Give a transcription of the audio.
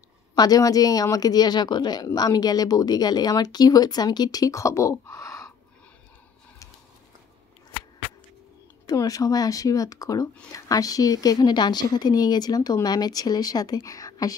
মাঝে মাঝেই আমাকে জিজ্ঞাসা করে, আমি গেলে, বৌদি গেলে আমার কি হয়েছে, আমি কি ঠিক হব? তোমরা সবাই আশীর্বাদ করো। আরশিকে এখানে ডান্স শেখাতে নিয়ে গেছিলাম, তো ম্যামের ছেলের সাথে আরশি।